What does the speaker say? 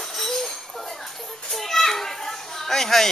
はいはい。